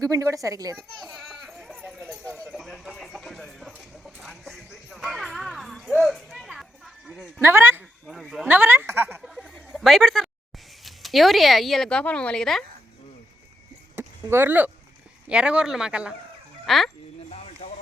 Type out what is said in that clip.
పిండి కూడా సరిగ్గా లేదు. నవరా నవరా, భయపడతారు. ఎవరి ఇవాళ గోపాలం వాళ్ళు కదా? గొర్రెలు, ఎర్ర గొర్రెలు మాకల్లా. ఆ?